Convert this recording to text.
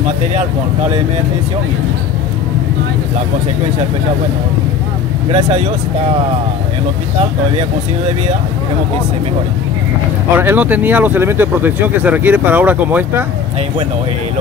Material con el cable de media tensión y la consecuencia especial, bueno, gracias a Dios está en el hospital todavía con signo de vida, esperemos que se mejore. Ahora, ¿él no tenía los elementos de protección que se requiere para obras como esta? Bueno, lo